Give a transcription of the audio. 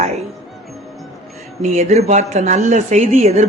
நீ எதிர்பார்த்த நல்ல செய்தி.